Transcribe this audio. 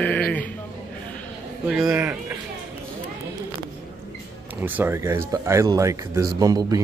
Look at that. I'm sorry guys, but I like this Bumblebee.